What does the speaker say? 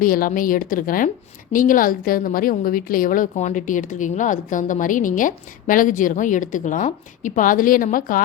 எல்லாமே எடுத்துருக்கிறேன். நீங்களும் அதுக்கு தகுந்த மாதிரி உங்கள் வீட்டில் எவ்வளோ குவான்டிட்டி எடுத்துருக்கீங்களோ அதுக்கு தகுந்த மாதிரி நீங்கள் மிளகு ஜீரகம் எடுத்துக்கலாம். இப்போ அதுலேயே நம்ம